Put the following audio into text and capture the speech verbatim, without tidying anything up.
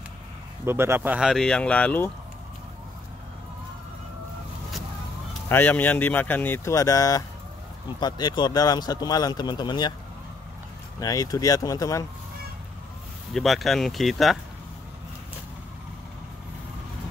Beberapa hari yang lalu ayam yang dimakan itu ada empat ekor dalam satu malam teman-teman ya. Nah, itu dia teman-teman jebakan kita.